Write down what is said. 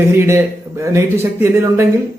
ലഹരിയുടെ നെഗറ്റീവ് ശക്തി എന്നിലുണ്ടെങ്കിൽ.